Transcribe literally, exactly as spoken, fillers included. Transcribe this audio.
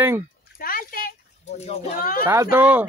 Salte. Salto.